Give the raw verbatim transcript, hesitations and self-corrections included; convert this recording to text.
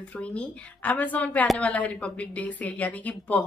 Rohini. Amazon पे आने वाला है Republic day cell, यानी कि बहुत।